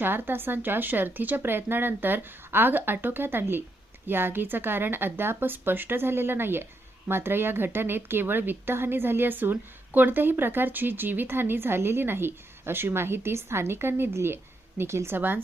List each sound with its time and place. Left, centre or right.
0.0 s a woman's voice: right